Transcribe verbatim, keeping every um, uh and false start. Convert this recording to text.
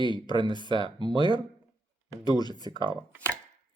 Принесе мир. Дуже цікаво.